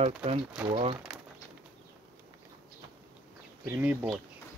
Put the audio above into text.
Pentru a primi boci.